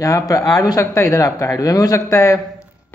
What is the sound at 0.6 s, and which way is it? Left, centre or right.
Speech, left.